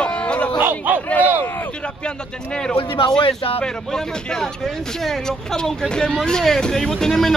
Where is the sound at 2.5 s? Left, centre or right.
Centre.